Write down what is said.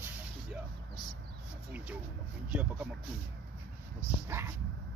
Nakuja hapa. Navunja huu, navunjia hapa kama kuni.